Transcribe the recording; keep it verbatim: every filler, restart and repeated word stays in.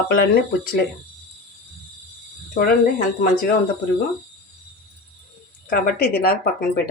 లోపలన్నీ పుచ్చులే. చూడండి ఎంత మంచిగా ఉందో పురుగు. కాబట్టి ఇది ఇలాగ పక్కన పెట్టారు.